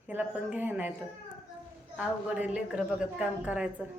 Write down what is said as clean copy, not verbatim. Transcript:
हिला पण घ्याय नाही तर अवघड आहे लेकरं बघत काम करायचं.